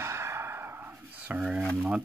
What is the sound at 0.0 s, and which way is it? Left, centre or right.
Speech, centre.